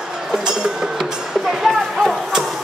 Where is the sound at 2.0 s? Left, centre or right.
Centre.